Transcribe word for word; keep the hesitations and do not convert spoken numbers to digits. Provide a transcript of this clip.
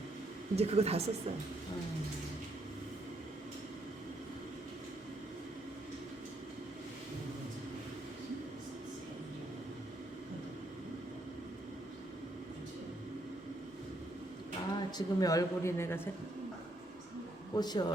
이제 그거 다 썼어요. 음. 아, 지금의 얼굴이 내가 생- 꽃이.